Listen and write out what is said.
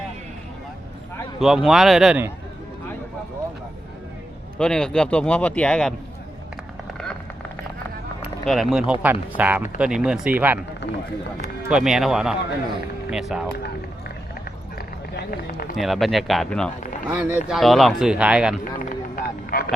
ท่วมหัวเลยเด้อนี่ ตัวนี้ก็เกือบท่วมหัวพ่อเตี้ยกัน ตัวไหน 16,300 ตัวนี้ 14,000 กล้วยแม่นะพ่อเนาะ แม่สาว นี่แหละบรรยากาศพี่น้อง มาเนี่ยจ้า ต่อรองซื้อขายกัน นั่นนี่ด้าน